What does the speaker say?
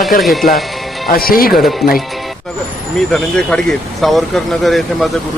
पुढाकार घेतला असेही घडत नाही. मी धनंजय खाडगीर, सावरकर नगर येथे माझं गुरु.